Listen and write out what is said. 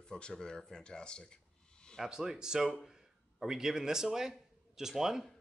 The folks over there are fantastic. Absolutely. So are we giving this away? Just one?